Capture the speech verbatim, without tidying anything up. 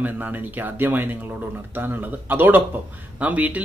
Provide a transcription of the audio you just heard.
എന്നാണ് എനിക്ക് ആദ്യമായി നിങ്ങളോട് ഉണർത്താനുള്ളത്. അതോടൊപ്പം നാം വീട്ടിൽ